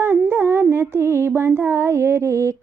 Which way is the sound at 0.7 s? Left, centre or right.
Right.